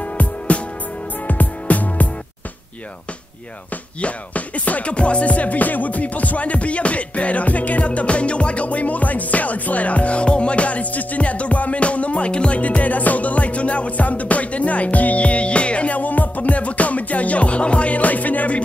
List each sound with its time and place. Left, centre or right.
0.5 s music: left
1.2 s music: left
4.0 s music: left